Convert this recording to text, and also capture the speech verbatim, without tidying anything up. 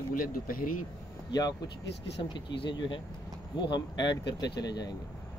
गुले दोपहरी या कुछ इस किस्म की चीज़ें जो हैं वो हम ऐड करते चले जाएंगे।